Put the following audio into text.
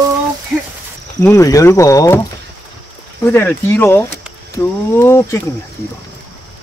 이렇게 문을 열고 의자를 뒤로 쭉 제깁니다. 뒤로.